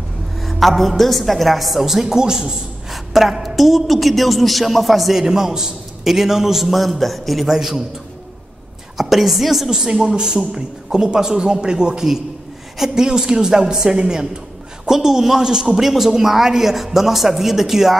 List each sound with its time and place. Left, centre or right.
0.4 s a woman's voice: centre
2.9 s a woman's voice: centre
5.2 s a man's voice: centre
7.4 s a man's voice: centre
8.9 s a woman's voice: centre
9.7 s a man's voice: centre